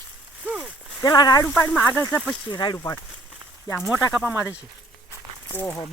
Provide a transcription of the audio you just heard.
પેલા રાયડું પાડમાં આગળ છે, પછી રાયડું પાડ. ત્યાં મોટા કપામાં થશે. ઓહો.